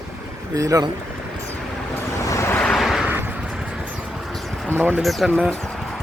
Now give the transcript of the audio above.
വീലാണ്. നമ്മുടെ വണ്ടിയിൽ 10.